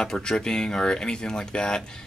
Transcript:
Or dripping or anything like that.